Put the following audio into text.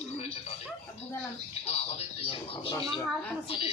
আব্বু গেলাম। আর কোনো।